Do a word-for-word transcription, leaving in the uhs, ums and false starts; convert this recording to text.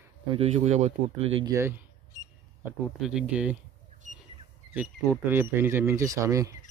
તમે જોઈ શકો છો આ ટોટલ જગ્યાએ, આ ટોટલ જગ્યાએ એ ટોટલ એ ભાઈની જમીન છે સામે.